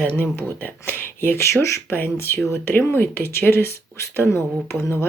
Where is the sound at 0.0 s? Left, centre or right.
Left.